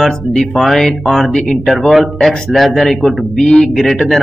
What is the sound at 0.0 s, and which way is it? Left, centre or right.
A man's voice, centre.